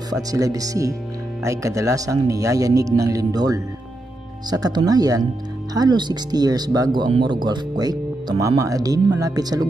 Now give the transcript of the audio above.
At Celebes Sea ay kadalasang niyayanig ng lindol. Sa katunayan, halos 60 years bago ang Moro Gulf quake, tumama din malapit sa lugar.